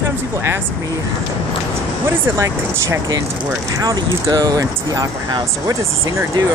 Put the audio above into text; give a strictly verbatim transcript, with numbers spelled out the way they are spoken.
Sometimes people ask me, what is it like to check in to work? How do you go into the opera house? Or what does a singer do?